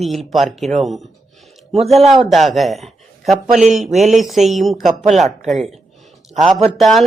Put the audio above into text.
பார்க்கிறோம். முதலாவதாக கப்பலில் வேலை செய்யும் கப்பல் ஆட்கள். ஆபத்தான.